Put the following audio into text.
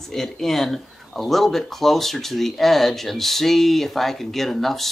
It in a little bit closer to the edge and see if I can get enough.